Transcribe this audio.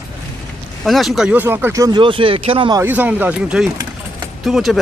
안녕하십니까. 여수 왕깔주점 여수의 캐나마 이상호입니다. 지금 저희 두 번째 배.